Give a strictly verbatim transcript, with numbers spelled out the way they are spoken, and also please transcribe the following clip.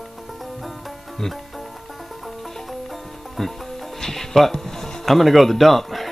Hmm. Hmm. But I'm gonna go to the dump.